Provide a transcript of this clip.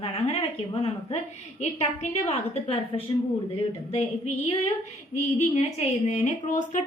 അങ്ങനെ വെക്കുമ്പോൾ നമുക്ക് ഈ ടക്കിന്റെ ഭാഗത്ത് പെർഫെക്ഷൻ കൂടുതൽ കിട്ടും. ഇപ്പം ഈ ഒരു രീതി ഇങ്ങനെ ചെയ്യുന്നതിന് ക്രോസ് കട്ട്.